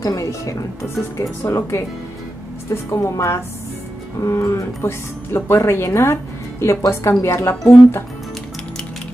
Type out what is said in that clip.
Que me dijeron. Entonces que solo que este es como más, pues lo puedes rellenar y le puedes cambiar la punta.